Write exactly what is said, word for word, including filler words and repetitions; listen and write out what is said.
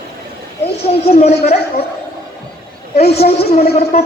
এই সংসদ মনে করে এই সংসদ মনে করে।